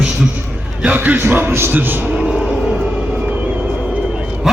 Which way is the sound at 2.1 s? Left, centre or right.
Centre.